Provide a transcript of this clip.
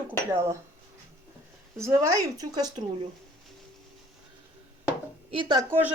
Купляла. Зливаю в цю каструлю. І так, кожен.